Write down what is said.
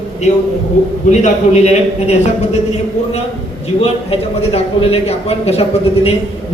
देव Holy दाखवलेली आहे आणि अशा पद्धतीने हे पूर्ण जीवन ह्याच्यामध्ये दाखवलेलं आहे की आपण कशा पद्धतीने.